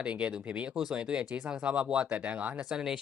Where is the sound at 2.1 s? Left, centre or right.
Right.